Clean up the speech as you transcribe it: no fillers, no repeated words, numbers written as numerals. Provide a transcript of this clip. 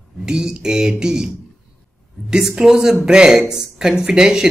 DAD. Disclosure breaks confidentiality.